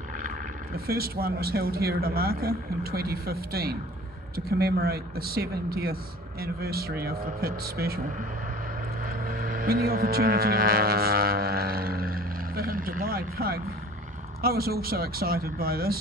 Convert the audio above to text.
The first one was held here at Omaka in 2015 to commemorate the 70th anniversary of the Pitt Special. When the opportunity arose for him to buy Pug, I was also excited by this.